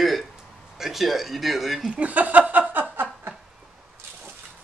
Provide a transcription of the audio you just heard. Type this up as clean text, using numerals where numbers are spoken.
Do it. I can't. You do it, Luke.